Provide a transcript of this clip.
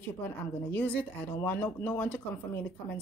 Coupon, I'm going to use it. I don't want no one to come for me in the comments.